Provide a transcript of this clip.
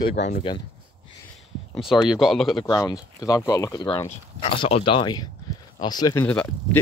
At the ground again. I'm sorry, you've got to look at the ground, because I've got to look at the ground. Else I'll die. I'll slip into that.